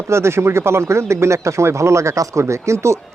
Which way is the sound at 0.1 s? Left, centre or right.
Right.